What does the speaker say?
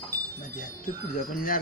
மத்தியா துப்பிடுதா கொஞ்ச நேரம்.